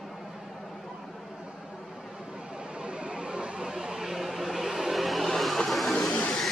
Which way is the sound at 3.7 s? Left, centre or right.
Centre.